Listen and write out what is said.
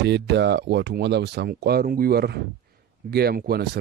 Ta yadda wato ma za mu samu ƙwarin gwiwar gaya muku wannan.